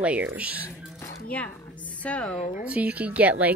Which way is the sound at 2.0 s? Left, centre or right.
Centre.